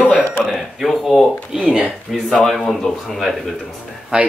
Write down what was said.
色がやっぱね、両方いいね。水溜りボンドを考えてくれてますね。はい。